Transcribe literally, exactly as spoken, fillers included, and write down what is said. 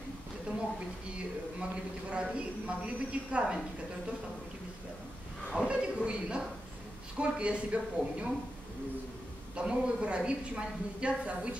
Это мог быть и, могли быть и воробьи, могли быть и каменки, которые тоже там крутились рядом. А вот в этих руинах, сколько я себя помню, домовые воробьи, причем они гнездятся обычно.